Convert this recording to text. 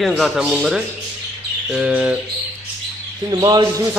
Zaten bunları. Şimdi mavi dişimiz.